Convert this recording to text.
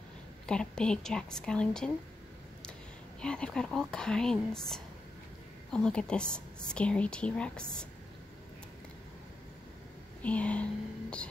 We've got a big Jack Skellington. Yeah, they've got all kinds. Oh, look at this scary T-Rex. And